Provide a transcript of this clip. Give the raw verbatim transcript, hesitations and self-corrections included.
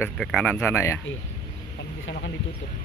Ke, ke kanan sana ya? Iya. Kan di sana kan ditutup.